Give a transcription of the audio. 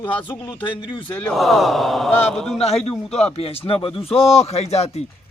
હાસુકલું થઈને રહ્યું છે. લ્યો, આ બધું નાહી દઉં હું તો. આ ભેંસને બધું સો ખાઈ જાતી.